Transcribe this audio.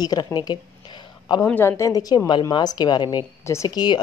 ठीक रखने के। अब हम जानते हैं देखिए मलमास के बारे में, जैसे कि